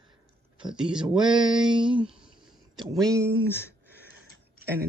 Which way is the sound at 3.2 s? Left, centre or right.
Centre.